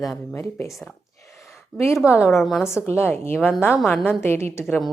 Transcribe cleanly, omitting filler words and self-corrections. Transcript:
மாதிரி பேசுகிறான். பீர்பாலோட மனசுக்குள்ளே இவன் தான் மன்னன் தேடிட்டு இருக்கிற.